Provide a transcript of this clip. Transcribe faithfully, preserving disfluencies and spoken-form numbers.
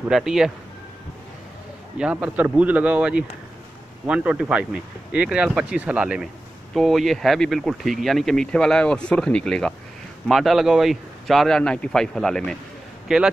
Variety है। यहाँ पर तरबूज लगा हुआ जी one twenty five में, एक रियाल पच्चीस हलाले में। तो ये है भी बिल्कुल ठीक, यानी कि मीठे वाला है और सुर्ख निकलेगा। माल्टा लगा हुआ है चार हज़ार नाइन्टी फाइव हलाले में। केला।